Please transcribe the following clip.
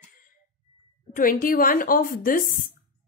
21 of this.